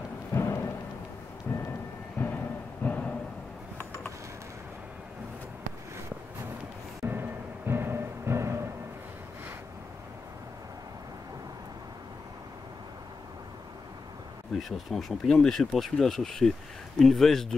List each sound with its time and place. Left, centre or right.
0.3 s music: left
1.5 s vehicle: left
2.1 s a sound: left
7.1 s music: right
14.6 s speech: centre